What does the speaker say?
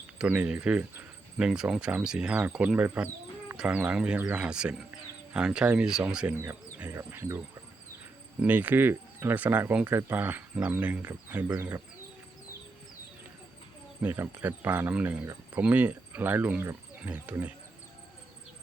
ตัวนี้คือ1 2 3 4 5ขนใบพัดข้างหลังมี5เส้นหางไข่มี2เส้นครับนี่ครับให้ดูครับ นี่คือลักษณะของไก่ป่าน้ำหนึ่งครับให้เบิ่งครับ นี่ครับไก่ป่าน้ำหนึ่งครับผมมีหลายรุ่นครับนี่ตัวนี้